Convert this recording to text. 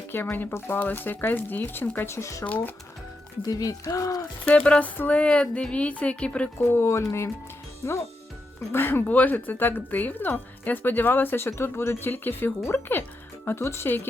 Таке мені попалося, якась дівчинка чи що. Дивіться, це браслет, дивіться, який прикольний. Ну, боже, це так дивно. Я сподівалася, що тут будуть тільки фігурки, а тут ще якісь.